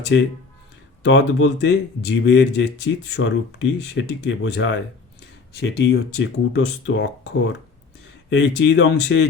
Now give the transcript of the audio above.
আছে। তৎ বলতে জীবের যে চিৎ স্বরূপটি সেটিকে বোঝায়, সেটি হচ্ছে কূটস্থ অক্ষর। এই চিদ অংশে।